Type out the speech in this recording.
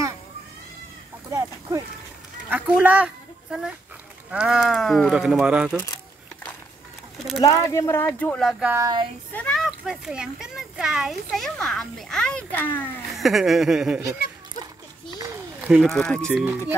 Aku dah takut. Akulah sana. Ah. Oh, dah kena marah tu. Lah dia merajuk lah guys. Kenapa sayang kena guys? Saya mau ambil air guys. Ini put kecil. Ini put kecil.